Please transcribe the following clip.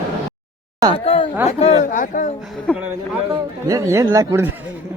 ಏನ್ ಲಾಕ್ ಬಿಡ್ದೆ.